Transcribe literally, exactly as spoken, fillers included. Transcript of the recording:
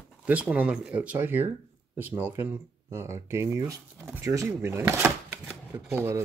This one on the outside here, this Malkin uh, game used jersey would be nice to pull out of.